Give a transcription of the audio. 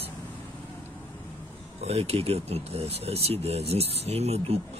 Olha o que que acontece, S10 em cima do.